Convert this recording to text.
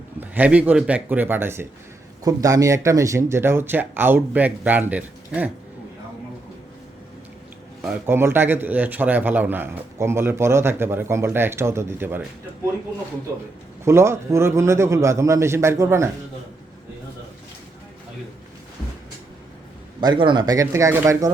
Heavy করে pack করে পাঠাইছে। খুব দামি একটা মেশিন, যেটা হচ্ছে আউটব্যাক ব্র্যান্ডের। হ্যাঁ, কম্বলটা আগে ছড়ায় ফেলাও না, কম্বলের পরেও থাকতে পারে, কম্বলটা এক্সট্রাও তো দিতে পারে। পরিপূর্ণ খুলতে হবে। খুলো, পুরো পূর্ণতে খুলবা। তোমরা মেশিন বাইর করবা না? বাইর করো না, প্যাকেট থেকে আগে বাইর করো।